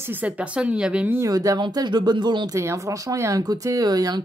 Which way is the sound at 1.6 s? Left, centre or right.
Right.